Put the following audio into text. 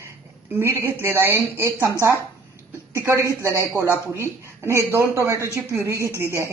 मीठ घेतलेलं आहे, 1 चमचा तिखट घेतलेला आहे कोल्हापुरी आणि हे 2 टोमॅटोची प्युरी घेतलेली आहे.